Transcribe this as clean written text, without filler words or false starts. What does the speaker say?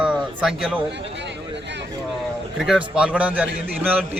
సంఖ్యలో క్రికెటర్స్ పాల్గొనడం జరిగింది. 24.